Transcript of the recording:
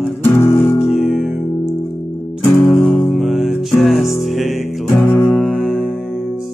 Like you, 12 majestic lies.